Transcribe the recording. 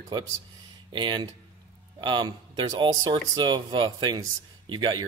Clips, and there's all sorts of things. You've got your